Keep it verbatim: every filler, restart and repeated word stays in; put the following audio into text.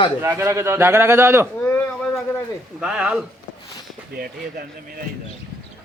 રાગે રાગે રાગે રાગે જવા દો. ગાય હાલ. બેઠી હતી અંદર મેળાઈ જાય.